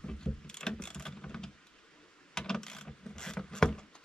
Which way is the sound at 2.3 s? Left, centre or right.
Left.